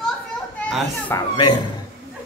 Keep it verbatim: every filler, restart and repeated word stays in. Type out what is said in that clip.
A saber.